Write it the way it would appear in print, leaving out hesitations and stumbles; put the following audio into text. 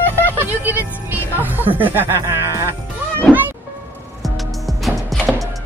Can you give it to me, Mom?